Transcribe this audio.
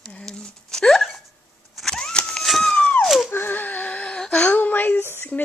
And oh, my signature.